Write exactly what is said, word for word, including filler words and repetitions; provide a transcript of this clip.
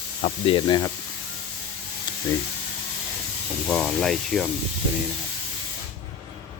อัปเดตนะครับ นี่ ผมก็ไล่เชื่อมตัวนี้นะครับ